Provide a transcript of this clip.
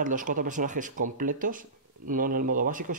Los cuatro personajes completos, no en el modo básico.